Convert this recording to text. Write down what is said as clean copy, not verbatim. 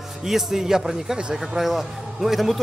И если я проникаюсь, я, как правило, ну, это мы.